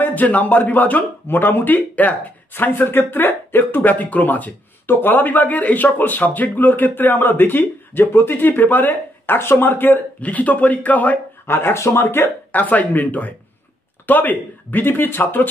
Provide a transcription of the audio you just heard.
যে নাম্বার বিভাজন মোটামুটি এক, সায়েন্সের ক্ষেত্রে একটু ব্যতিক্রম আছে। তো কলা বিভাগের এই সকল সাবজেক্টগুলোর ক্ষেত্রে আমরা দেখি যে প্রতিটি পেপারে 100 মার্কের লিখিত পরীক্ষা হয় আর 100 মার্কের অ্যাসাইনমেন্ট হয়। তবে বিডিপির ছাত্র।